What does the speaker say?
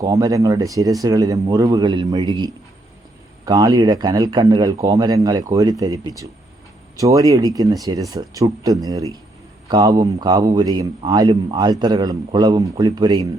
കോമരങ്ങളുടെ ശിരസുകളിലെ മുറിവുകളിൽ മെഴുകി. കാളിയുടെ കനൽക്കണ്ണുകൾ കോമരങ്ങളെ കോരിത്തരിപ്പിച്ചു. ചോരയൊലിക്കുന്ന ശിരസ് ചുട്ടു നീറി. കാവും കാവുപുരയും ആലും ആൽത്തറകളും കുളവും കുളിപ്പുരയും.